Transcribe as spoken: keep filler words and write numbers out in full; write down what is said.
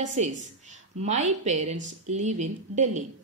Says, "My parents live in Delhi."